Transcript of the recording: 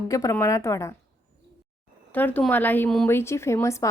योग्य प्रमाणात वाढा. तर तुम्हाला ही मुंबईची फेमस.